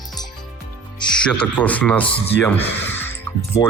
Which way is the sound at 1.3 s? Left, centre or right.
Centre.